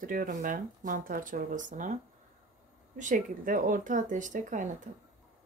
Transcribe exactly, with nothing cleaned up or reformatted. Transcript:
Ben mantar çorbasına. Bu şekilde orta ateşte kaynatalım.